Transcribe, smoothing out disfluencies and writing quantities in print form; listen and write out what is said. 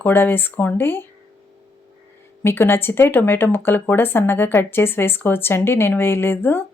కూడా వేసుకోండి. మీకు నచ్చితే టొమాటో ముక్కలు కూడా సన్నగా కట్ చేసి వేసుకోవచ్చండి, నేను వేయలేదు.